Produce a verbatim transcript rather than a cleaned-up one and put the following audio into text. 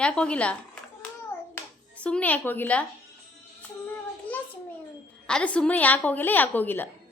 ಯಾಕೆ ಹೋಗಿಲ್ಲ? ಸುಮ್ಮನೆ ಯಾಕೆ ಹೋಗಿಲ್ಲ? ಅದೇ ಸುಮ್ಮನೆ ಯಾಕೆ ಹೋಗಿಲ್ಲ, ಯಾಕೆ ಹೋಗಿಲ್ಲ?